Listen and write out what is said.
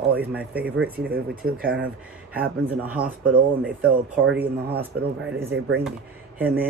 Always my favorites, you know, it kind of happens in a hospital and they throw a party in the hospital right as they bring him in.